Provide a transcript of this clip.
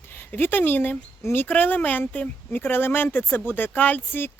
Вітаміни, мікроелементи. Мікроелементи – це буде кальцій,